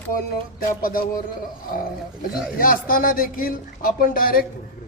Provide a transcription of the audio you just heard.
आपण त्या पदावर म्हणजे हे असताना देखील आपण डायरेक्ट.